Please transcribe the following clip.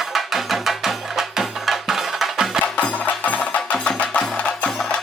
(no speech)